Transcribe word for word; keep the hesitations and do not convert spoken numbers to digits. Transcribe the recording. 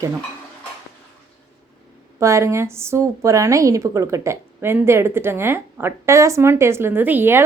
பாருங்கள், சூப்பரான இனிப்பு கொழுக்கட்டை வெந்து எடுத்துட்டேங்க. அட்டகாசமான டேஸ்ட்டில் இருந்தது. ஏழை.